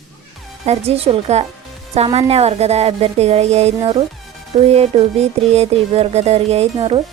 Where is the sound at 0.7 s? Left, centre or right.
Centre.